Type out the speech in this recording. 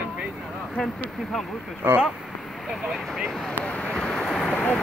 10, 15 pound bluefish. Oh.